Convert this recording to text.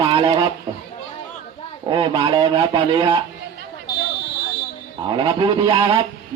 มาแล้วครับ โอ้มาแรงนะครับตอนนี้ฮะ เอาละครับผู้วิทยาครับ